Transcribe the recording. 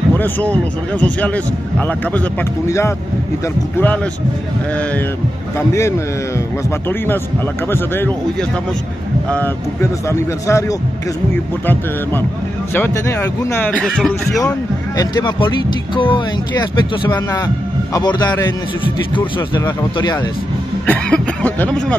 Por eso los organismos sociales, a la cabeza de Pacto Unidad, interculturales, también las Bartolinas, a la cabeza de ello, hoy día estamos cumpliendo este aniversario, que es muy importante, hermano. ¿Se va a tener alguna resolución en tema político? ¿En qué aspectos se van a abordar en sus discursos de las autoridades? Tenemos una